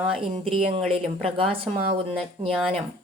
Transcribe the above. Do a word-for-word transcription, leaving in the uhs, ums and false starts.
ഇന്ദ്രിയങ്ങളിലും പ്രകാശമാവുന്ന ജ്ഞാനം.